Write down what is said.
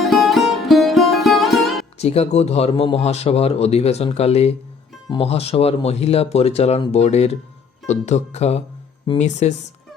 চিকাগো ধর্ম মহাসভার অধিবেশনকালে মহাসভার মহিলা পরিচালন বোর্ডের অধ্যক্ষা মিসেস।